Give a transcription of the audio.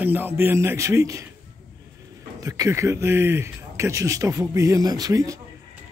I think that'll be in next week. The kitchen stuff will be here next week.